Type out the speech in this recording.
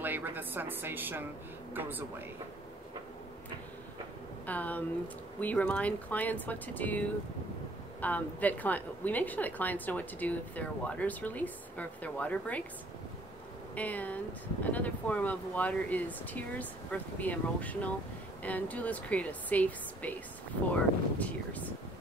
Labor, the sensation goes away. We remind clients what to do. We make sure that clients know what to do if their waters release or if their water breaks. And another form of water is tears. Birth can be emotional, and doulas create a safe space for tears.